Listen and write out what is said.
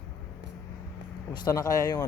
Kumusta na kaya yung